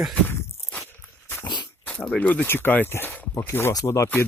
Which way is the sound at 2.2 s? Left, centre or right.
Left.